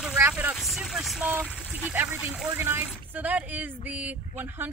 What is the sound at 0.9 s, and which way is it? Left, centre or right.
Vehicle, centre.